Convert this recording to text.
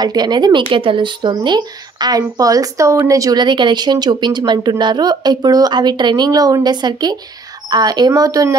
అనేది మీకే తెలుస్తుంది. అండ్ పర్ల్స్తో ఉన్న జ్యువెలరీ కలెక్షన్ చూపించమంటున్నారు. ఇప్పుడు అవి ట్రెండింగ్లో ఉండేసరికి ఏమవుతుంది?